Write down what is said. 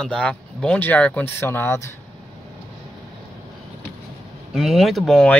Andar, bom de ar condicionado. Muito bom. Aí.